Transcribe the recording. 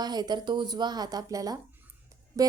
आहे तर तो उजवा हात आपल्याला.